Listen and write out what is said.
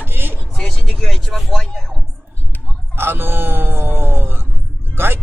精神的が一番怖いんだよ。外